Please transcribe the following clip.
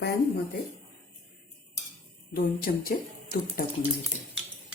पॅनमध्ये 2 चमचे तूप टाकून घेते.